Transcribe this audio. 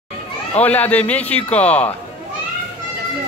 Hola de México.